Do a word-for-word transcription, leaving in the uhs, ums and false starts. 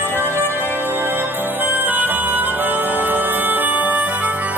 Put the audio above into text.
(no speech)